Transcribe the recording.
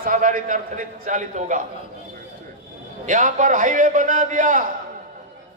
आधारित अर्थनीति चालित होगा। यहां पर हाईवे बना दिया।